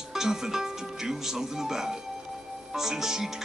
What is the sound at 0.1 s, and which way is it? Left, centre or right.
Speech, centre.